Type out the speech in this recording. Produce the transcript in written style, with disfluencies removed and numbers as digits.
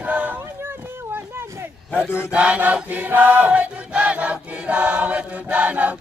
Wetu tanaukira, wetu tanaukira, wetu tanaukira.